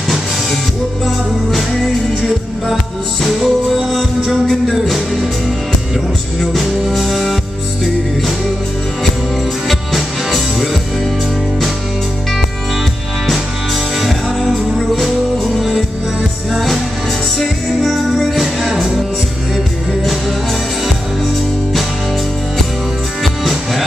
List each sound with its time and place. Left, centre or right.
1.0 s music: centre
3.9 s music: centre
6.5 s music: centre
9.7 s music: centre
14.5 s music: centre
18.6 s music: centre
23.2 s music: centre